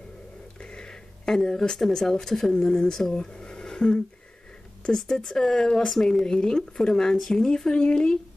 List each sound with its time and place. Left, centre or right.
0.6 s speech: left
4.9 s speech: centre
7.4 s speech: centre